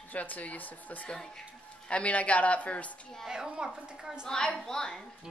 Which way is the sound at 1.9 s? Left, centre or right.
Left.